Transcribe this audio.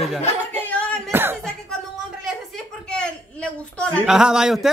Porque yo al menos sí sé que cuando un hombre le hace así es porque le gustó la Ajá, vaya usted.